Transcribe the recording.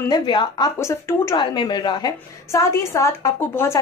Nivea आपको सिर्फ 2 trial में मिल रहा है। साथ ही साथ आपको बहुत सारे